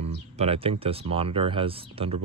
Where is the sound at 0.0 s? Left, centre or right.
Centre.